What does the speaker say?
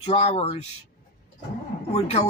Drivers would go.